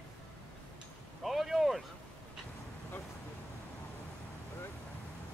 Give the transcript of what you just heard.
All yours. All right.